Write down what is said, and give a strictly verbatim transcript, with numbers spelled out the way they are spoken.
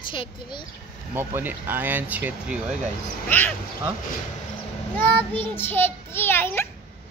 छेत्री। म पनि आयान छेत्री हो है गाइस। नवीन छेत्री होइन?